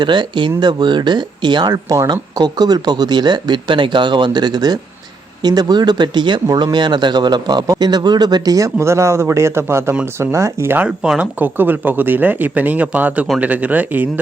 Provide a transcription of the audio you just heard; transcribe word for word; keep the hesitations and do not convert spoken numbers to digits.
இந்த வீடு யாழ்ப்பாணம் கொக்குவில் பகுதியில் விற்பனைக்காக வந்திருக்குது. இந்த வீடு பற்றிய முழுமையான தகவலை பார்ப்போம். இந்த வீடு பற்றிய முதலாவது விடயத்தை பார்த்தோம்னு சொன்னால், யாழ்ப்பாணம் கொக்குவில் பகுதியில் இப்போ நீங்கள் பார்த்து கொண்டிருக்கிற இந்த